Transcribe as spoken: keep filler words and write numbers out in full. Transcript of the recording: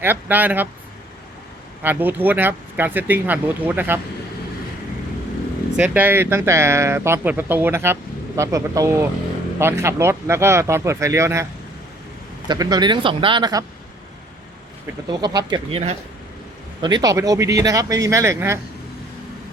แอปได้นะครับ ผ่านบลูทูธนะครับ การ setting ผ่านบลูทูธนะครับ เซตได้ตั้งแต่ตอนเปิดประตูนะครับ ตอนเปิดประตู ตอนขับรถแล้วก็ตอนเปิดไฟเลี้ยวนะฮะ จะเป็นแบบนี้ทั้งสองด้านนะครับ ปิดประตูก็พับเก็บอย่างนี้นะฮะ ตัวนี้ต่อเป็น OBD นะครับ ไม่มีแม่เหล็กนะฮะ